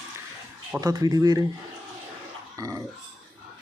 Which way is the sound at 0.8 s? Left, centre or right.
Right.